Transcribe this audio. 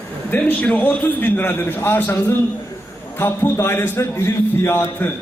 Demiş ki 30 bin lira demiş arsanızın tapu dairesinde birim fiyatı.